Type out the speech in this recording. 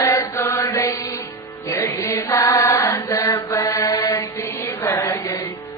தொடை எழிலாந்த பட்டி வகை.